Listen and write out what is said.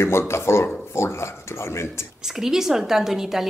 Molta folla, naturalmente. Scrivi soltanto in italiano?